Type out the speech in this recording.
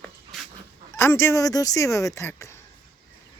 আমি যেভাবে ধরছি এভাবে থাক।